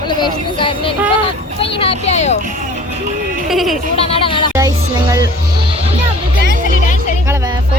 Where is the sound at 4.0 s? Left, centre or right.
Centre.